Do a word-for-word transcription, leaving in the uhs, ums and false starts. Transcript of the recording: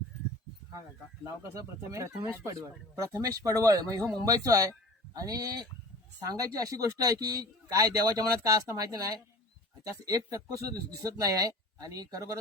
हा काका. नाव कसं प्रथमेश? प्रथमेश पडवळ. प्रथमेश पडवळ. मग हो मुंबईचो आहे. आणि सांगायची अशी गोष्ट आहे की काय देवाच्या मनात काय असतं माहिती नाही, त्यास एक टक्को सुद्धा दिस- दिसत नाही आहे. आणि खरोखर.